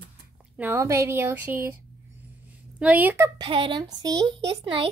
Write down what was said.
No, baby Yoshi. No, you can pet him. See? He's nice.